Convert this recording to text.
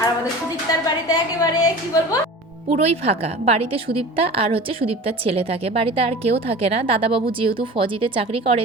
আর আমাদের সুদীপ্তার বাড়িতে একেবারে কি বলবো পুরোই ফাঁকা। বাড়িতে সুদীপ্তা আর হচ্ছে সুদীপ্তার ছেলে থাকে, বাড়িতে আর কেউ থাকে না। দাদাবাবু যেহেতু ফজিতে চাকরি করে,